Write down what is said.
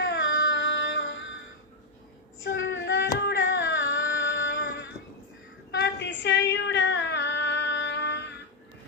సుందరుడా, అతిశయుడా.